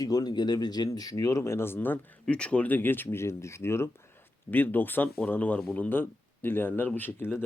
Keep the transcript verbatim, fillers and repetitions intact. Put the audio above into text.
Golün gelebileceğini düşünüyorum. En azından üç golü de geçmeyeceğini düşünüyorum. bir doksan oranı var bunun da. Dileyenler bu şekilde.